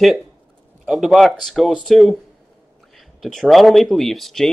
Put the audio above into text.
Hit of the box goes to the Toronto Maple Leafs, James.